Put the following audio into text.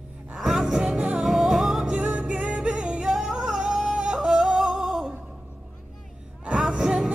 I said now won't you give me your? I said.